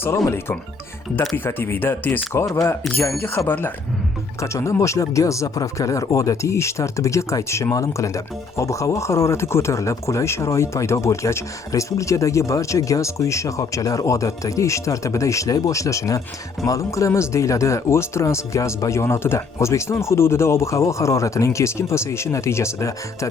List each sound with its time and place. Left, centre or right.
1.5 s speech: left
4.4 s speech: left